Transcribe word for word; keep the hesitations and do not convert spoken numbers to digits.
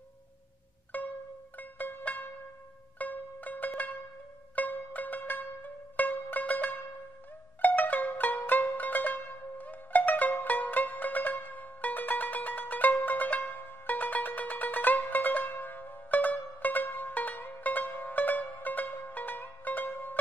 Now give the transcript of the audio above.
(no speech)